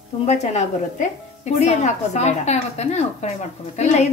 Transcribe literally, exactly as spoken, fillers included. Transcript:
ತುಂಬ ಚೆನ್ನಾಗಿ ಬರುತ್ತೆ. ಹುಡಿಯಲ್ಲಿ ಹಾಕೋದು ಬೇಡ. Soft ಆಗುತ್ತಾನೆ fry ಮಾಡ್ಕೋಬೇಕಲ್ಲ. ಇಲ್ಲ.